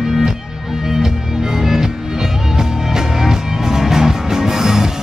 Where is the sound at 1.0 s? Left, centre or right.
Centre.